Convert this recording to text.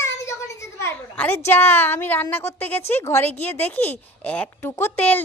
আমি দোকানে যেতে পারবো না। আরে যা, আমি রান্না করতে গেছি, ঘরে গিয়ে দেখি একটুকু তেল।